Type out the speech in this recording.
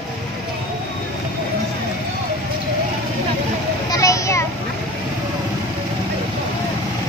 Talaya.